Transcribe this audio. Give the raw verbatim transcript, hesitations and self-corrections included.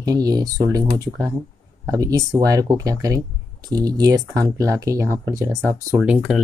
ये सोल्डरिंग हो चुका है। अब इस वायर को क्या करें कि ये स्थान पर लाके यहाँ पर जरा सा आप सोल्डरिंग कर।